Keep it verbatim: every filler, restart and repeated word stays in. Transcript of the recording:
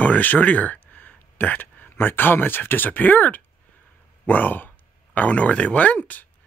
Noticed earlier that my comments have disappeared. Well, I don't know where they went.